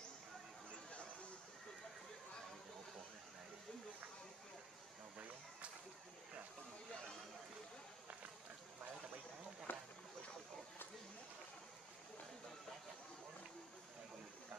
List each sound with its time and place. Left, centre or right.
9.7 s boat: left